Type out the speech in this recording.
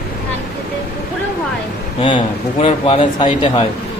ধান খেতে পুকুরেও হয়। হ্যাঁ, পুকুরের পাড়ে সাইডে হয়।